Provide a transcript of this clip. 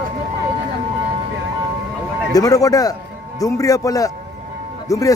Dematagoda දුම්රිය පොළ දුම්රිය.